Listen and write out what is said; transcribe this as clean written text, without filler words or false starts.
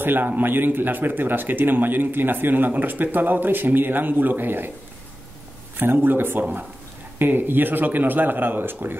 Las vértebras que tienen mayor inclinación una con respecto a la otra y se mide el ángulo que hay ahí, el ángulo que forma. Y eso es lo que nos da el grado de escoliosis.